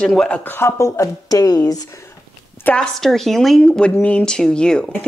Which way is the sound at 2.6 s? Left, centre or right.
Centre.